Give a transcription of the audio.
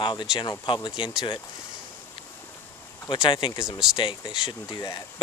Allow the general public into it, which I think is a mistake. They shouldn't do that.